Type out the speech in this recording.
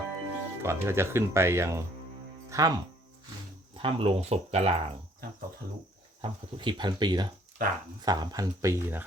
ก่อนที่เราจะขึ้นไปยัง ถ้ำโลงศพกะลาง ถ้ำเขาทะลุ ถ้ำเขากี่พันปีนะ สาม 3,000 ปีนะ